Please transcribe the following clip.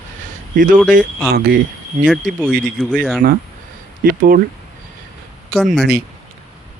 ഇതോടെ ആകെ ഞെട്ടിപ്പോയിരിക്കുകയാണ് ഇപ്പോൾ കൺമണി.